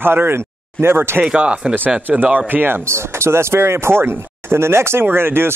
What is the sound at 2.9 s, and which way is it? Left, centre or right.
Speech, right.